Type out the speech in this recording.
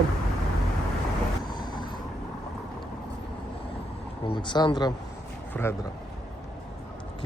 Олександра Фредра.